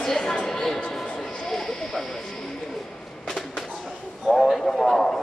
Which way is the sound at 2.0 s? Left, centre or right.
Centre.